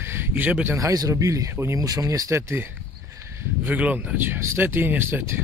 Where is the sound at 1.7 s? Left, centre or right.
Right.